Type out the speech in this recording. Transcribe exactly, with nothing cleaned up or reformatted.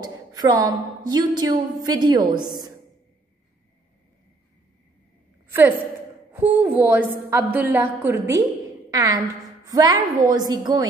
From YouTube videos. Fifth, who was Abdullah Kurdi and where was he going?